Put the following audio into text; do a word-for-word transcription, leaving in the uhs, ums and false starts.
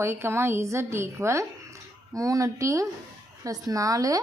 Y comma Z equal மூணு D plus நாலு.